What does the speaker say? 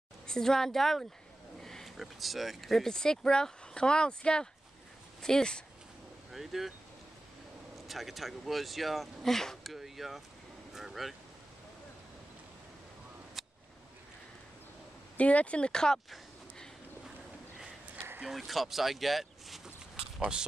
This is Ron Darling. Rip it sick. Rip it sick, bro. Come on, let's go. See this. Ready, dude? Tiger Tiger Woods, y'all. It's all good, y'all. All right, ready? Dude, that's in the cup. The only cups I get are